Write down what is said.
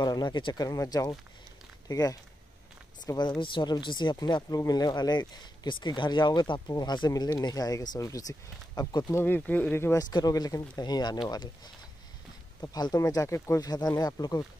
Corona के चक्कर में मत जाओ, ठीक है। इसके बाद अभी सौरभ जोशी अपने आप लोग मिलने वाले हैं, किसके घर जाओगे तो आपको वहाँ से मिलने नहीं आएगा सौरभ जोशी। आप कितना भी रिक्वेस्ट करोगे लेकिन नहीं आने वाले। तो फालतू में जाके कोई फ़ायदा नहीं आप लोग को।